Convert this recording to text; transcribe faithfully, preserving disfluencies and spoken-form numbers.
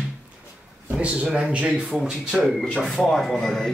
And this is an M G forty-two, which I fired one of these.